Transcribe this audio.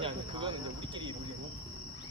아니, 그거는 이제 우리끼리 룰이고.